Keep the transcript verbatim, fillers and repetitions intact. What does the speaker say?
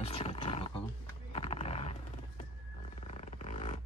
Nasıl çıkartacağız bakalım.